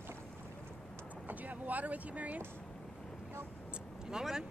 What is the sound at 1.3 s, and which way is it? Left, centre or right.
Vehicle, right.